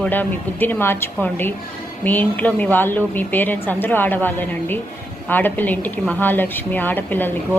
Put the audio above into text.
కూడా మీ బుద్ధిని మార్చుకోండి. మీ ఇంట్లో మీ వాళ్ళు, మీ పేరెంట్స్ అందరూ ఆడవాళ్ళేనండి. ఆడపిల్ల ఇంటికి మహాలక్ష్మి. ఆడపిల్లల్ని.